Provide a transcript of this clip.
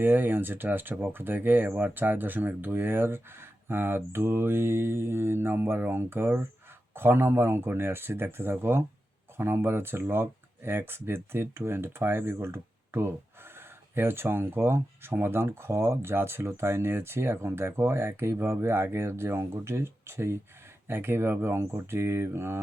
UNC ট্রাস্টের পক্ষ থেকে এবার 4.2-এর 2 নম্বর অঙ্কের খ নম্বর অঙ্ক নিয়ে আসছি, দেখতে থাকো। খ নম্বর হচ্ছে লগ এক্স ভিত্তি 25 equal to 2। এ হচ্ছে অঙ্ক সমাধান। খ যা ছিল তাই নিয়েছি। এখন দেখো, একইভাবে আগের যে অঙ্কটি সেই একইভাবে অঙ্কটি।